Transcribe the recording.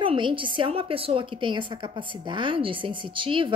Geralmente, se é uma pessoa que tem essa capacidade sensitiva,